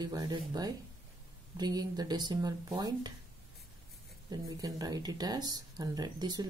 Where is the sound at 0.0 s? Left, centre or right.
Centre.